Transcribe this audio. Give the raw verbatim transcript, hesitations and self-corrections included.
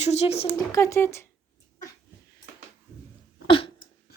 Düşüreceksin, dikkat et.